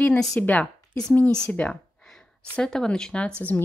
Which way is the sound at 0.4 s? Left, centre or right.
Left.